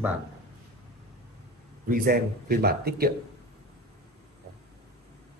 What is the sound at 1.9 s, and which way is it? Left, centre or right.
Speech, right.